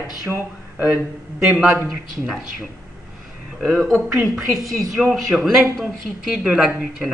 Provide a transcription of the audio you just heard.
Réaction d'hémagglutination. Aucune précision sur l'intensité de l'agglutination.